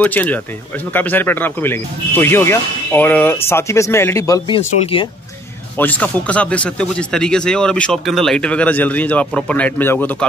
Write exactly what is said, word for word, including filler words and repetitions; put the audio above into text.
वो चेंज हो जाते हैं और इसमें काफ़ी सारे पैटर्न आपको मिलेंगे। तो ये हो गया। और साथ ही में इसमें L E D bulb भी इंस्टॉल किए हैं और जिसका फोकस आप देख सकते हो कुछ इस तरीके से है। और अभी शॉप के अंदर लाइटें वगैरह जल रही हैं, जब आप प्रॉपर नाइट में जाओगे तो।